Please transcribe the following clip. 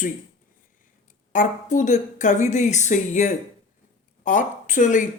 அற்புத கவிதை செய்ய ஆற்றலை.